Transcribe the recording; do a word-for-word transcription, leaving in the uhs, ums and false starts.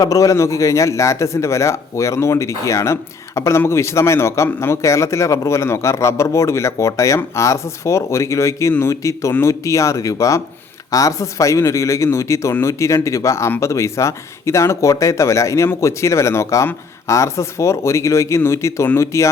Rubber വില നോക്കിക്കഴിഞ്ഞാൽ ലാറ്റക്സിന്റെ വില ഉയർന്നുകൊണ്ടിരിക്കുകയാണ്. അപ്പോൾ നമുക്ക് വിശദമായി നോക്കാം. നമുക്ക് കേരളത്തിലെ റബ്ബർ വില നോക്കാം. റബ്ബർ ബോർഡ് വില Kottayam R S S four ഒരു കിലോയ്ക്ക് നൂറ്റി തൊണ്ണൂറ്റിയാറ് രൂപ, R S S ഫൈവിന് ഒരു കിലോയ്ക്ക് നൂറ്റി തൊണ്ണൂറ്റി രണ്ട് രൂപ അമ്പത് പൈസ. ഇതാണ് കോട്ടയത്തെ വില. ഇനി നമുക്ക് കൊച്ചിയിലെ വില നോക്കാം. R S S four ഒരു കിലോയ്ക്ക് നൂറ്റി തൊണ്ണൂറ്റി.